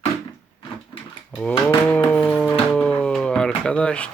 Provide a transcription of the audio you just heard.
Oo arkadaşlar.